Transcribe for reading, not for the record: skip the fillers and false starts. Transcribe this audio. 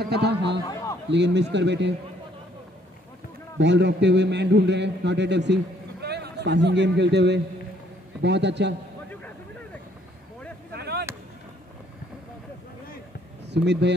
सकता था, हाँ, लेकिन मिस कर बैठे। बॉल रोकते हुए मैन ढूंढ रहे हैं not at FC, passing game खेलते हुए बहुत अच्छा। सुमित भाई।